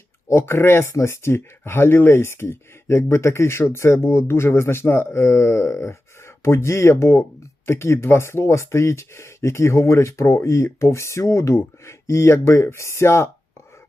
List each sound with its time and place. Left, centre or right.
0.3 s speech: left